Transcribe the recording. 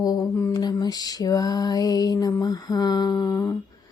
ఓం నమ శివాయ నమః.